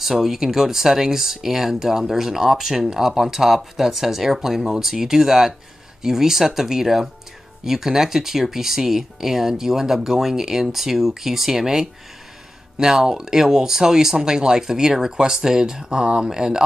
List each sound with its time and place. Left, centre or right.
0.0 s speech: centre